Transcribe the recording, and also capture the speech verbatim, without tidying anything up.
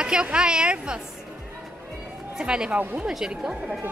Aqui é a ervas. Você vai levar alguma manjericão? Você vai